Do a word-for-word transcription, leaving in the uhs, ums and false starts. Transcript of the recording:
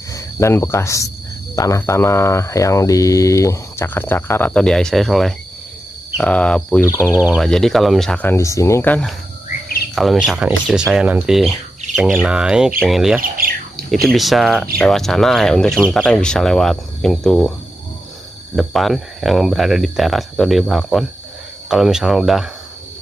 Dan bekas tanah-tanah yang dicakar-cakar atau diais-ais oleh uh, puyuh gonggong. Nah, jadi kalau misalkan di sini kan, kalau misalkan istri saya nanti pengen naik, pengen lihat, itu bisa lewat sana ya. Untuk sementara bisa lewat pintu depan yang berada di teras atau di balkon. Kalau misalnya udah